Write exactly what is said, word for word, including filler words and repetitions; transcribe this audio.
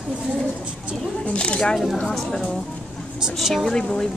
And she died in the hospital, but she really believed.